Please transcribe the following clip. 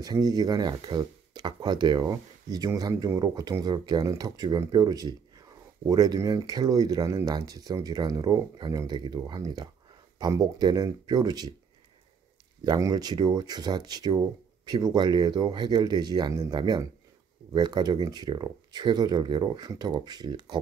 생리기간에 악화되어 2중 3중으로 고통스럽게 하는 턱 주변 뾰루지, 오래 두면 켈로이드라는 난치성 질환으로 변형되기도 합니다. 반복되는 뾰루지, 약물치료, 주사치료, 피부관리에도 해결되지 않는다면 외과적인 치료로 최소절개로 흉터 없이.